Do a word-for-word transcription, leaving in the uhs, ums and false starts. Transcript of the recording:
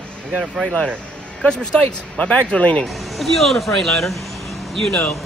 We got a Freightliner. Customer states, my bags are leaning. If you own a Freightliner, you know.